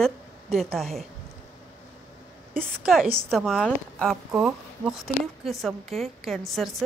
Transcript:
देता है। इसका इस्तेमाल आपको मुख्तलिफ़ किस्म के कैंसर से।